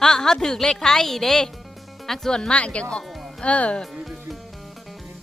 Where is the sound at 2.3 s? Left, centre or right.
Left.